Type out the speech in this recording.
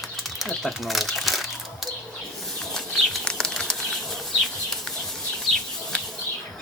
Я так на око.